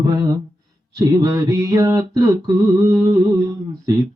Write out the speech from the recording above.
చివరి యాత్రకు.